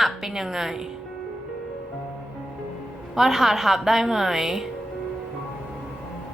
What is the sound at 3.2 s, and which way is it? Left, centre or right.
A woman's voice, centre.